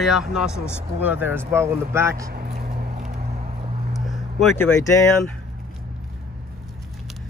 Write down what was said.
Nice little spoiler there as well on the back. Work your way down.